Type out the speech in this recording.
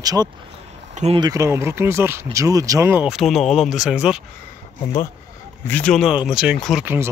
Чыгат. Көңүлдү экранга буруп туруңуздар. Жылы жаңы автоунаа алам десеңиздер, анда видеону аягына чейин көрүп туруңуздар.